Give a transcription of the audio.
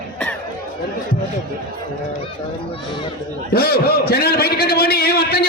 జనాలు బయటకంటే పోనీ, ఏం అర్థం.